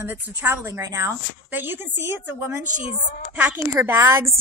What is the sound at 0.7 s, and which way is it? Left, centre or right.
Speech, right.